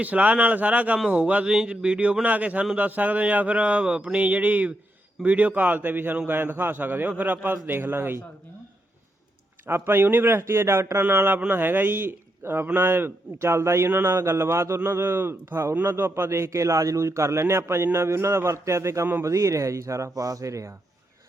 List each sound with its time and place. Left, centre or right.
0.0 s a man's voice: centre
9.6 s a man's voice: right